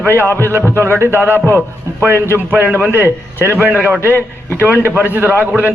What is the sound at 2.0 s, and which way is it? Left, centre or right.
A man's voice, right.